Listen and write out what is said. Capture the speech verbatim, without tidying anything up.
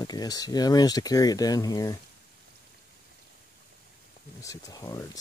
I guess. Yeah, I managed to carry it down here. You can see it's hard.